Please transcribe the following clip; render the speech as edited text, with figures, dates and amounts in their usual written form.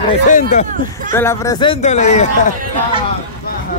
Presento, te la presento, le digo.